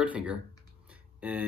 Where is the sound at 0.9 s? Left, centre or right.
Centre.